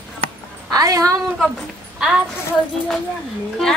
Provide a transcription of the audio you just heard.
अरे हम उनका अच्छा भौजी रउआ।